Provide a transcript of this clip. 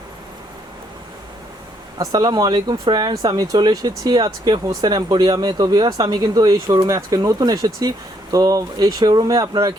আসসালামু আলাইকুম ফ্রেন্ডস, আমি চলে এসেছি আজকে হোসেন এম্পোরিয়ামে। তো ভিউয়ার্স, আমি কিন্তু এই শোরুমে আজকে নতুন এসেছি। তো এই শোরুমে আপনারা